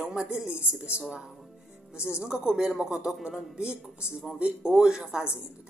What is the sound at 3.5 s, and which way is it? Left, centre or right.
Speech, right.